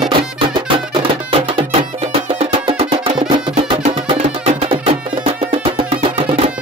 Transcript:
(no speech)